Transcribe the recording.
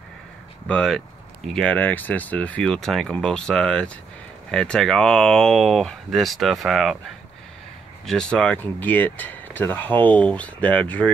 But you got access to the fuel tank on both sides. Had to take all this stuff out just so I can get to the holes that I drilled.